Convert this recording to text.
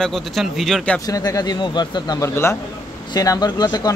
করতে চান, ভিডিওর ক্যাপশনে থাকা যে হোয়াটসঅ্যাপ নাম্বারগুলো, সেই নাম্বারগুলোতে।